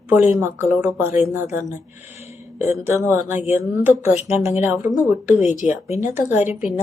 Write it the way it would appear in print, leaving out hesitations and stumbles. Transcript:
ഇപ്പോൾ ഈ മക്കളോട് പറയുന്നത് അതാണ്. എന്തെന്ന് പറഞ്ഞാൽ എന്ത് പ്രശ്നം ഉണ്ടെങ്കിലും അവിടുന്ന് വിട്ട് വരിക, പിന്നത്തെ കാര്യം പിന്നെ.